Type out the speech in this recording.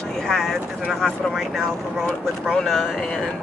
He is in the hospital right now with Rona, and